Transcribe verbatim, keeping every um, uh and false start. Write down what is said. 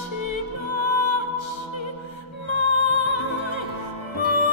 Baci, mai.